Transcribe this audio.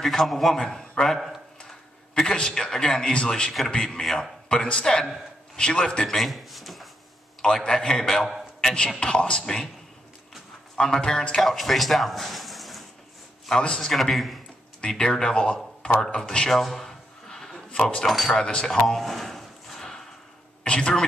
Become a woman, right? Because, again, easily she could have beaten me up. But instead, she lifted me, like that hay bale, and she tossed me on my parents' couch, face down. Now, this is going to be the daredevil part of the show. Folks, don't try this at home. And she threw me